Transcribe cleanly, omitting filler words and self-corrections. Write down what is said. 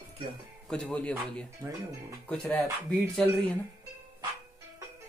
क्या? कुछ बोलिए बोलिए। मैं क्या बोलूं? कुछ रैप बीट चल रही है ना?